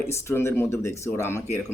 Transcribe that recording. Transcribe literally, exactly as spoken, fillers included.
স্টুডেন্টদের মধ্যে দেখছি ওরা আমাকে এরকম।